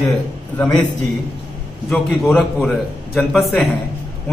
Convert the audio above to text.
रमेश जी जो कि गोरखपुर जनपद से हैं।